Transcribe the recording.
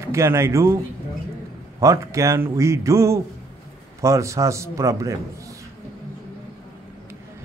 Can I do? What can we do for such problems?